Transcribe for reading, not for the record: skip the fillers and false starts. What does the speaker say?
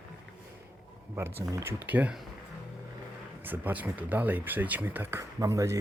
Bardzo mięciutkie. Zobaczmy to dalej, przejdźmy tak, mam nadzieję.